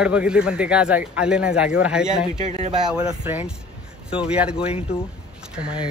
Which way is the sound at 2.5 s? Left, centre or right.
Right.